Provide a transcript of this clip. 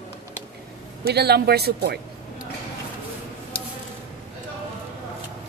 With a lumbar support.